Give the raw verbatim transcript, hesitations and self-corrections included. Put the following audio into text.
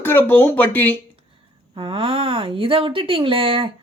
இருக்கிறப்பவும் பட்டினி. ஆ, இதை விட்டுட்டீங்களே.